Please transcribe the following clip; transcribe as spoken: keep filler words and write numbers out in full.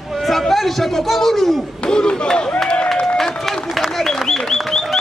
S'appelle Jekoko Moulou. Actuel gouverneur de la ville de Kinshasa.